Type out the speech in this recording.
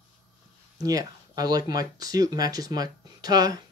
Yeah, I like my suit, matches my tie.